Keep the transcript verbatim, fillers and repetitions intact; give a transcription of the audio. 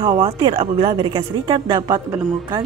Khawatir apabila Amerika Serikat dapat menemukan.